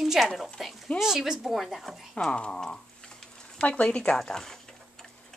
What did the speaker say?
Congenital thing. Yeah. She was born that way. Aww. Like Lady Gaga.